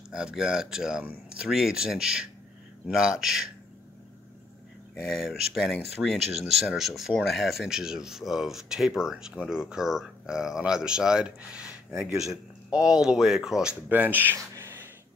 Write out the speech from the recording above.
I've got 3/8 inch notch spanning 3 inches in the center, so 4.5 inches of taper is going to occur on either side, and it gives it all the way across the bench.